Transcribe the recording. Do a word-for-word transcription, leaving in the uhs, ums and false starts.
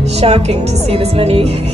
Shocking to see this many.